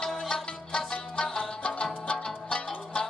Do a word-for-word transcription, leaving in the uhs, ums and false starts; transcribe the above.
(no speech)